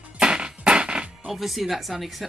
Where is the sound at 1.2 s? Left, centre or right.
Centre.